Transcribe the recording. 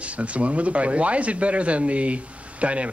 That's the one with the plate. All right, why is it better than the Dynamic?